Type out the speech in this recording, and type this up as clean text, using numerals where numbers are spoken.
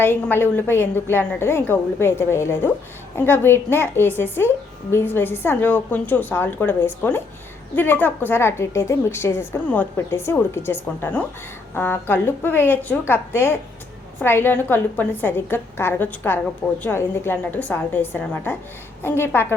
ఇంకా మళ్ళీ ఉల్లిపాయ ఎందుకులే అన్నట్టుగా ఇంకా ఉల్లిపాయ అయితే వేయలేదు. ఇంకా వీటినే వేసేసి బీన్స్ వేసేసి అందులో కొంచెం సాల్ట్ కూడా వేసుకొని దీన్ని అయితే ఒక్కసారి అటు ఇటు అయితే మిక్స్ చేసేసుకొని మూత పెట్టేసి ఉడికించేసుకుంటాను. కల్లుప్పు వేయచ్చు, కాకపోతే ఫ్రైలోని కల్లుప్పు అనేది సరిగ్గా కరగచ్చు కరగపోవచ్చు, ఎందుకులే అన్నట్టుగా సాల్ట్ వేస్తాను అనమాట. ఇంక ఈ పక్కన.